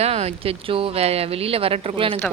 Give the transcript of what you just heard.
அச்சோ, வெளியில் வரட்டுக்குள்ள எனக்கு.